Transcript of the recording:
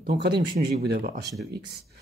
Donc غادي نمشيو نجيبو دابا h de x.